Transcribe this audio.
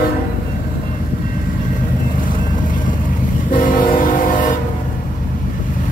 (no speech)